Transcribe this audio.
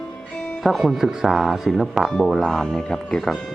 ถ้าคนศึกษาศิลปะโบราณนะครับเกี่ยวกับ